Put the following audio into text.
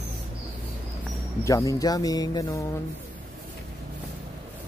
Jamming, jamming, ganon.